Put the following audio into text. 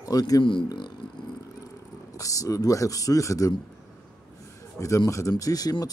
ولكن الواحد خصو يخدم، إذا ما خدمتيش ما.